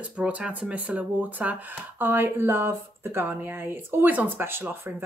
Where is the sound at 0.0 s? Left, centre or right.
Right.